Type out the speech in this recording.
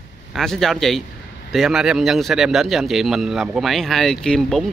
Xin chào anh chị. Thì hôm nay thì em Nhân sẽ đem đến cho anh chị mình là một cái máy 2 kim 4.